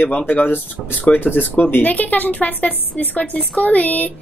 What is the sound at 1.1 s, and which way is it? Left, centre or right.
A woman's voice, left.